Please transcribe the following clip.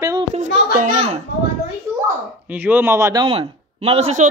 Pelo botão, né, mano? Malvadão enjoou. Enjoou, malvadão, mano? Mas você soltou.